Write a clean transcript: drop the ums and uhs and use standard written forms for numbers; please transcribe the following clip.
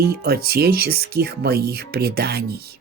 отеческих моих преданий.